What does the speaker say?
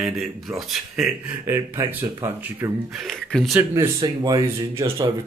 And it packs a punch. You can consider this thing weighs in just over